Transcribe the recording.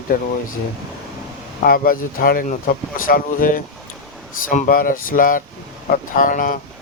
હોય છે. આ બાજુ થાળીનો થપ્પો ચાલુ છે. સંભારા, સલાડ, અથાણા.